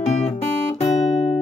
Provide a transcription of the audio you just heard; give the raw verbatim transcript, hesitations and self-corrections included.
(no speech)